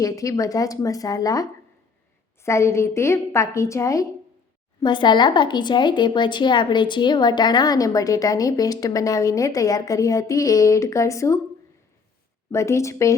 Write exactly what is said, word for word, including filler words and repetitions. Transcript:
જેથી બધા જ મસાલા સારી રીતે પાકી જાય. મસાલા પાકી જાય તે પછી આપણે જે વટાણા અને બટેટાની પેસ્ટ બનાવીને તૈયાર કરી હતી એ એડ કરશું. બધી જ પેસ્ટ.